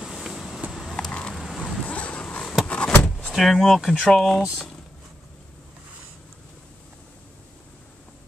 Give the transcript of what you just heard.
Steering wheel controls.